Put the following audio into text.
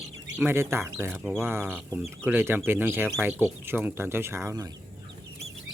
ไม่ได้ตากเลยครับ เพราะว่าผมก็เลยจำเป็นต้องใช้ไฟกกช่วงตอนเช้าๆหน่อย